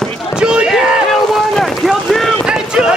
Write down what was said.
Juliet! Kill one, I kill two! Hey, Juliet!